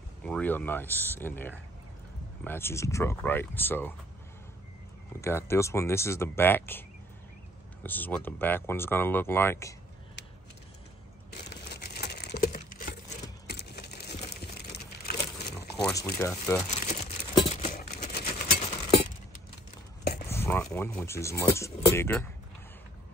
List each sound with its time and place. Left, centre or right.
0.2 s speech: centre
5.2 s speech: centre
7.8 s speech: centre
11.7 s a sound: left
15.0 s crumpling: left
15.7 s a sound: centre
16.2 s speech: centre
16.6 s crumpling: left
20.2 s speech: centre